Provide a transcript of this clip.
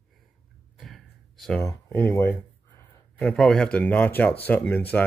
So anyway, I'm gonna probably have to notch out something inside.